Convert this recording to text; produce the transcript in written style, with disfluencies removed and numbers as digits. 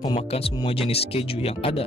Memakan semua jenis keju yang ada.